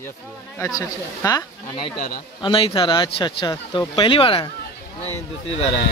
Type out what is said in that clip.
अच्छा, हाँ, अनाई था रहा। अच्छा, तो पहली बार आए? नहीं, दूसरी बार आए।